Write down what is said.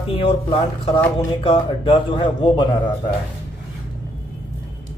हैं और प्लांट ख़राब होने का डर जो है वो बना रहता है।